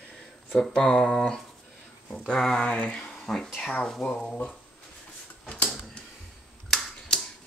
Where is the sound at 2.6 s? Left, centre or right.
Left.